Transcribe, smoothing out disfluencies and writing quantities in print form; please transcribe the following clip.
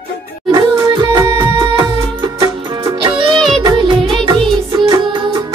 ᱫᱩᱞᱟᱹᱲ, ᱮ ᱫᱩᱞᱟᱹᱲ ᱡᱤᱥᱩ᱾